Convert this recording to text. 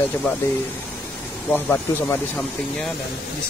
Saya coba di bawah batu sama di sampingnya, dan di